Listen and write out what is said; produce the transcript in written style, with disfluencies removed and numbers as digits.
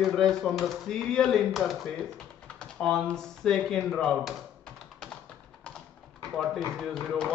Address on the serial interface on second router. 40.0.0.1.